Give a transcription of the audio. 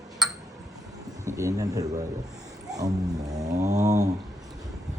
ఏంటంటాడు బాగా? అమ్మో.